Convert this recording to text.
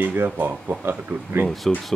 Eager for to drink. No, so.